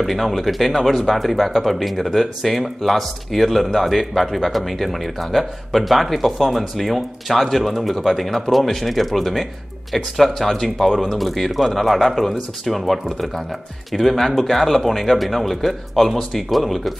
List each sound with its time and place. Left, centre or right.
0.0 s speech: centre